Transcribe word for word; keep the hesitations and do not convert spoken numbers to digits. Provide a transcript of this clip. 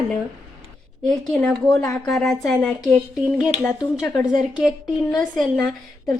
एक आहे ना गोल आकाराचा आहे ना केक टीन घेतला. तुमच्याकडे जर केक टीन नसेल ना तर.